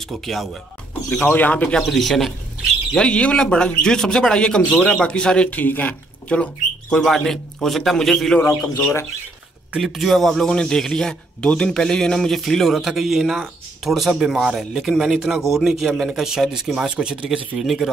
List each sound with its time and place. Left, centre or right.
0.0 s a man's voice: centre
1.2 s speech: left
1.8 s a man's voice: centre
3.0 s a man's voice: left
5.5 s speech: left
7.0 s a man's voice: centre
9.8 s a man's voice: centre